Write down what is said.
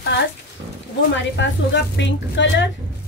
पास वो हमारे पास होगा पिंक कलर।